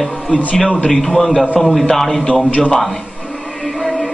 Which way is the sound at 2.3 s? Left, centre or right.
Left.